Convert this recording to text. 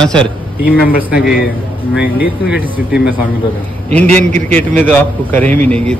हाँ sir. Team members ने कि मैं Indian cricket team में शामिल हो गया। इंडियन क्रिकेट में तो आपको करें भी नहीं।